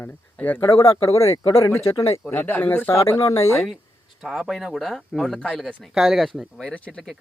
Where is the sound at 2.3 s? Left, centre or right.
Left.